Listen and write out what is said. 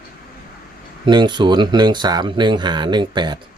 10 13 15 18